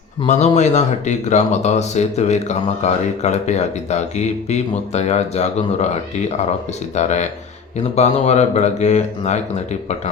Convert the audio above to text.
ಮನುಮೈನಹಟ್ಟಿ ಗ್ರಾಮದ ಸೇತುವೆ ಕಾಮಗಾರಿ ಕಳಪೆಯಾಗಿದ್ದಾಗಿ ಪಿ ಮುತ್ತಯ್ಯ ಜಾಗನೂರಹಟ್ಟಿ ಆರೋಪಿಸಿದ್ದಾರೆ. ಇನ್ನು ಭಾನುವಾರ ಬೆಳಗ್ಗೆ ನಾಯಕನಹಟ್ಟಿ ಪಟ್ಟಣ.